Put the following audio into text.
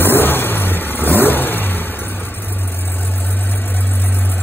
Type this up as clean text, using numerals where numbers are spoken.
(no speech)